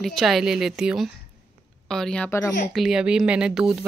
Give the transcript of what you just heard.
चाय ले लेती हूँ। और यहाँ पर अम्मू के लिए अभी मैंने दूध।